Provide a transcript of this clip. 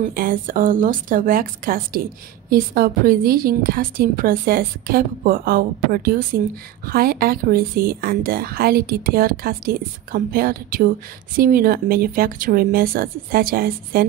As a lost wax casting, is a precision casting process capable of producing high accuracy and highly detailed castings compared to similar manufacturing methods such as sand.